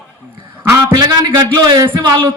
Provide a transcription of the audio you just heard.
ఆ పిల్లగాన్ని గడ్డిలో వేసి వాళ్ళు.